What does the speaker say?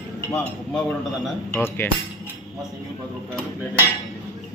ఉప్మా కూడా ఉంటుందన్న. Okay. Upma single 10 రూపాయలు, ప్లేట్.